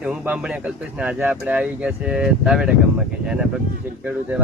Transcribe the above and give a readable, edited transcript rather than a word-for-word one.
હું બાંભણિયા કલ્પેશને આજે આપણે આવી ગયા છે તાવેડા ગામમાં કે જ્યાંના પ્રગતિશીલ ખેડૂત એવા.